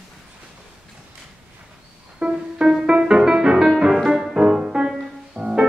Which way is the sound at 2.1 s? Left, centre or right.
Right.